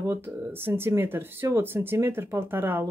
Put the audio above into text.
Вот сантиметр. Все вот сантиметр полтора.